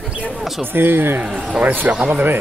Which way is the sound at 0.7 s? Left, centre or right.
Right.